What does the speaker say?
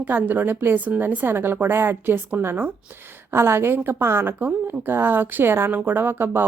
ఇంకా అందులోనే ప్లేస్ ఉందని శనగలు కూడా యాడ్ చేసుకున్నాను. అలాగే ఇంకా పానకం, ఇంకా క్షీరాన్నం కూడా ఒక.